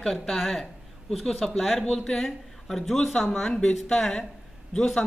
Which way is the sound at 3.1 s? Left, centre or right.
Centre.